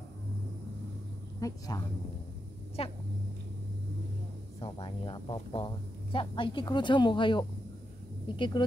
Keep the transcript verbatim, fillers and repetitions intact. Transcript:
はい、シャムちゃん。そばにはポポちゃん。あ、池黒ちゃんもおはよう。池黒。